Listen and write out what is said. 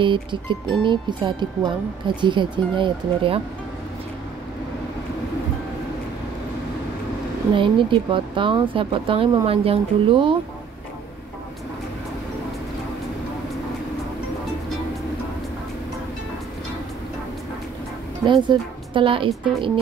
Dikit ini bisa dibuang gaji-gajinya ya dulur ya. Nah, ini dipotong, saya potongnya memanjang dulu. Dan setelah itu ini